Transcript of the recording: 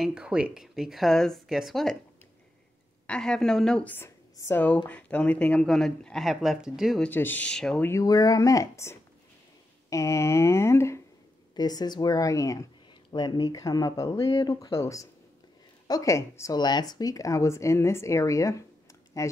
And quick because guess what? I have no notes. So the only thing I have left to do is just show you where I'm at. And this is where I am. Let me come up a little close. Okay, so last week I was in this area. As